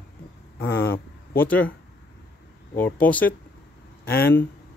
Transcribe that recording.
water or faucet and